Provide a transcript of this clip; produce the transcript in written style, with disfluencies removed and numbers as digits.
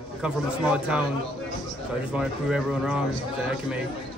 I come from a small town, so I just want to prove everyone wrong that I can make.